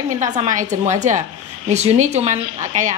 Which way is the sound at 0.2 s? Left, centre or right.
Right.